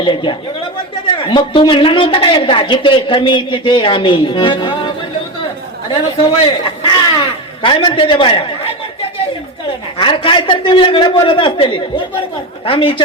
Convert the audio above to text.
त्या. वेगळं बोलते ते काय? मग तू म्हणला नव्हता का एकदा, जिथे कमी तिथे आम्ही? हा, म्हणलं होतं. आणि याला सवय आहे. काय म्हणते ते बाया? काय म्हणते ते हेच कळेना. अरे काय तर ते वेगळं बोलत असते. बोल बरोबर. आम्ही.